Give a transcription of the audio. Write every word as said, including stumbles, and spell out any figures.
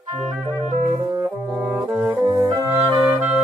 (no speech)